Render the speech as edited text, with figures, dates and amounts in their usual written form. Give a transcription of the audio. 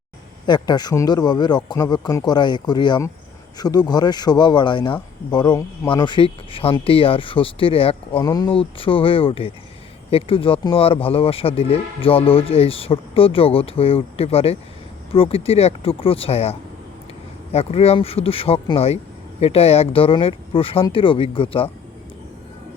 একটা সুন্দরভাবে রক্ষণাবেক্ষণ করা অ্যাকোয়ারিয়াম শুধু ঘরের শোভা বাড়ায় না, বরং মানসিক শান্তি আর স্বস্তির এক অনন্য উৎস হয়ে ওঠে। একটু যত্ন আর ভালোবাসা দিলে জলজ এই ছোট্ট জগৎ হয়ে উঠতে পারে প্রকৃতির এক টুকরো ছায়া। অ্যাকোয়ারিয়াম শুধু শখ নয়, এটা এক ধরনের প্রশান্তির অভিজ্ঞতা।